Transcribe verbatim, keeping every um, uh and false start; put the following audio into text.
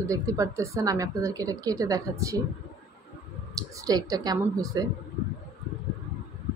দেখতে পারতেছেন, আমি আপনাদেরকে এটা কেটে দেখাচ্ছি স্টেকটা কেমন হয়েছে।